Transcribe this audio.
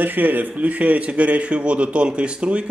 Вначале включаете горячую воду тонкой струйкой.